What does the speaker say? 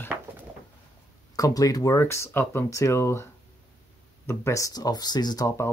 Complete works up until the best of ZZ Top.